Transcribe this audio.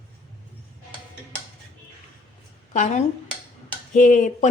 कारण हे.